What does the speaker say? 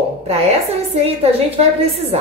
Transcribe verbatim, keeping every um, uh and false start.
Para essa receita a gente vai precisar